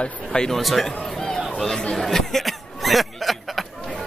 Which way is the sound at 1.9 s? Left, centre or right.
Centre.